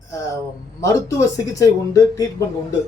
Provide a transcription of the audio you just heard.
மருத்துவ சிகிச்சை உண்டு, ட்ரீட்மெண்ட் உண்டு.